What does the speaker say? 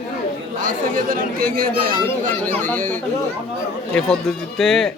আছে কে জানেন, কে কে দেয় আমি তো জানি না। এই পদ্ধতিতে।